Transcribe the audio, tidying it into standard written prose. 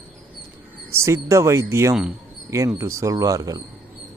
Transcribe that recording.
சித்த வைத்தியம் என்று சொல்வார்கள்.